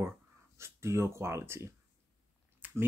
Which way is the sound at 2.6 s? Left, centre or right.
Right.